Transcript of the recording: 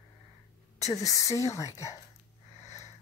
To the ceiling.